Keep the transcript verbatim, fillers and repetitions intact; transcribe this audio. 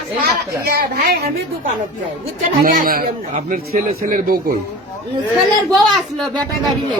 ইয়ে, ভাই, আমি দোকানত যাই, বুঝছেন? আমি না না আসলাম না। আপনার ছেলে, ছেলের বউ কই? ছেলের বউ আসলো, বেটা গাড়ি।